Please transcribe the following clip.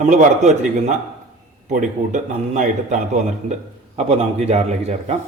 നമ്മൾ വറുത്ത് വച്ചിരിക്കുന്ന പൊടിക്കൂട്ട് നന്നായിട്ട് തണുത്ത് വന്നിട്ടുണ്ട്. അപ്പോൾ നമുക്ക് ഈ ജാറിലേക്ക് ചേർക്കാം.